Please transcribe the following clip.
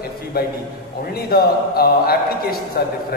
Fe by D. Only the applications are different.